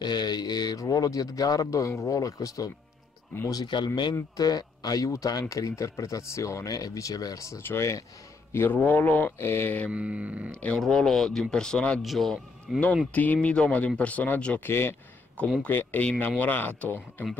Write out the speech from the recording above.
Il ruolo di Edgardo è un ruolo, e questo musicalmente aiuta anche l'interpretazione e viceversa, cioè il ruolo è un ruolo di un personaggio non timido, ma di un personaggio che comunque è innamorato, è un